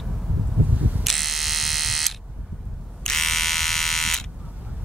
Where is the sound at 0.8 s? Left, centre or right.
Right.